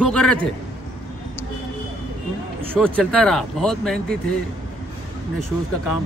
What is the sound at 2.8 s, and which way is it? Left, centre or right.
Speech, centre.